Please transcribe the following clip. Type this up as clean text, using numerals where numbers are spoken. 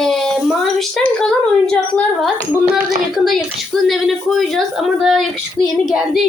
Mavişten kalan oyuncaklar var. Bunları da yakında yakışıklının evine koyacağız. Ama daha yakışıklı yeni geldiği.